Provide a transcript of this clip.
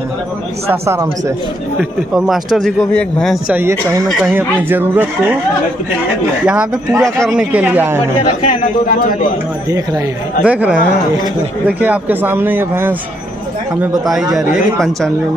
सासाराम से। और मास्टर जी को भी एक भैंस चाहिए, कहीं ना कहीं अपनी ज़रूरत को यहाँ पे पूरा करने के लिए आए हैं। देख रहे हैं, देख रहे हैं। देखिए आपके सामने ये भैंस हमें बताई जा रही है कि 95।